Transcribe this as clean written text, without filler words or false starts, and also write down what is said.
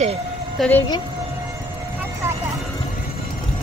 তোদেরকে।